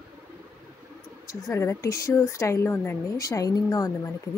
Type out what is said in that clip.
చూసారు కదా, టిష్యూ స్టైల్లో ఉందండి, షైనింగ్గా ఉంది మనకి.